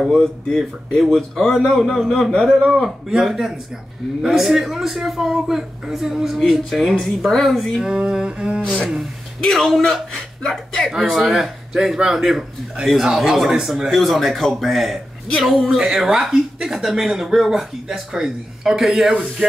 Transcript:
Was different. It was, oh no, not at all. We haven't done this guy. Let me see your phone real quick. Let me see. Yeah, Jamesy Brownsy. Get on up like that. I ain't gonna lie, James Brown different. He was on that coke bad. Get on up. And Rocky, they got that man in the real Rocky. That's crazy. Okay, yeah, it was gay.